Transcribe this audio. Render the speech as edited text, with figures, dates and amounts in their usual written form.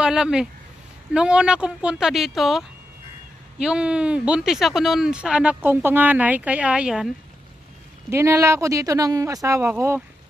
Alam eh. Nung una kong punta dito, yung buntis ako noon sa anak kong panganay, kay Ayan, dinala ko dito ng asawa ko.